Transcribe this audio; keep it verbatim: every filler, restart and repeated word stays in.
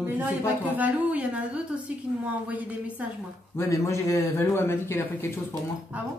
Mais non, il n'y a pas que Valou, il y en a d'autres aussi qui m'ont envoyé des messages, moi. Ouais, mais moi, j'ai Valou, elle m'a dit qu'elle a pris quelque chose pour moi. Ah bon?